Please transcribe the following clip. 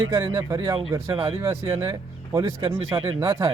કરીને ફરી આવું ઘર્ષણ આદિવાસી અને પોલીસકર્મી સાથે ન થાય.